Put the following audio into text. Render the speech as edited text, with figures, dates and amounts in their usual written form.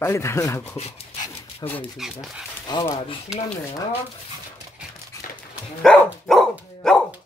빨리 달라고 하고 있습니다. 아, 아주 신났네요.